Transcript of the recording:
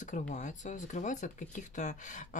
Закрывается от каких-то